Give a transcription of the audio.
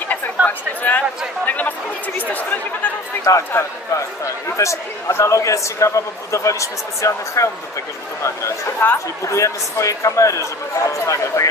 Efekt właśnie, że nagle masz taką rzeczywistość, która się wydarza w swoich oczach. Tak. I też analogia jest ciekawa, bo budowaliśmy specjalny hełm do tego, żeby to nagrać. Czyli budujemy swoje kamery, żeby to nagrać. Tak.